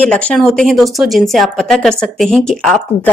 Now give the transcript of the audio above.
ये लक्षण होते हैं दोस्तों जिनसे आप पता कर सकते हैं कि आप।